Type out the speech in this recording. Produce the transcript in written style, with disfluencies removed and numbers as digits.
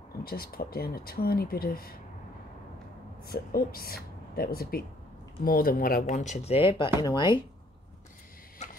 And just pop down a tiny bit of, so, oops, that was a bit more than what I wanted there, but anyway.